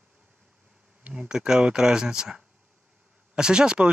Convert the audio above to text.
Вот такая вот разница. А сейчас получается.